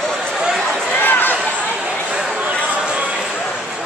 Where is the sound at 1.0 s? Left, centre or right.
Left.